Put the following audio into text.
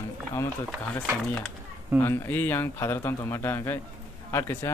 Amo to kaham khe saimanya. Ang ei yang phataro tong tongma ta hwnkhe at kaisa.